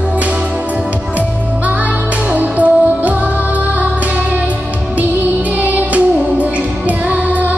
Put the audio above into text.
Mai mult, o Doamne, binecuvântează.